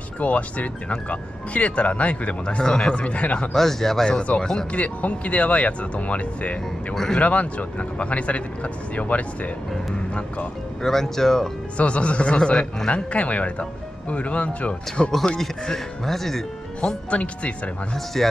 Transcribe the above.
飛行はしてるって、なんか切れたらナイフでも出しそうなやつみたいな。マジでやばいやつだとそうそう、思われてたんだ。本気で本気でやばいやつだと思われてて、で、俺裏番長ってなんかバカにされてる形で呼ばれてて、うん、なんか裏番長。そうそうそうそう、それもう何回も言われた。うん、裏番長。超いい、マジで。本当にきつい、それマジ。マジで。